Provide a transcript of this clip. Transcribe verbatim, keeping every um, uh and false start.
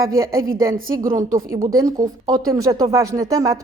Ewidencji gruntów i budynków. O tym, że to ważny temat,